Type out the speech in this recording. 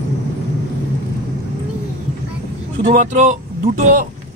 শুধুমাত্র দুটো।